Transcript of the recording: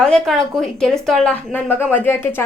ಯಾವುದೇ ಕಾರಣಕ್ಕೂ ಈ ಕೆಲಸದವಳ ನನ್ನ ಮಗ ಮದುವೆ ಆಗಕ್ಕೆ.